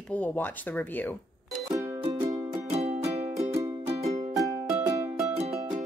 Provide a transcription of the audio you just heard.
People will watch the review.